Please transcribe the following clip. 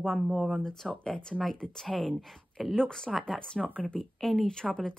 One more on the top there to make the 10. It looks like that's not going to be any trouble at